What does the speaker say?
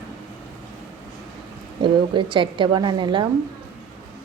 এভাবে করে চারটা বানা নিলাম।